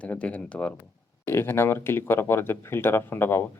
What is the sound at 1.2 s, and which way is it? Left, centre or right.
Speech, left.